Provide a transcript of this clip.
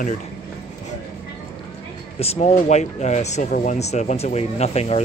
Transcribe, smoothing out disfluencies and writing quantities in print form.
The small white silver ones, the ones that weigh nothing, are